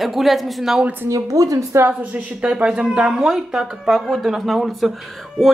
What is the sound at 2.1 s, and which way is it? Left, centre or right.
A woman's voice, right.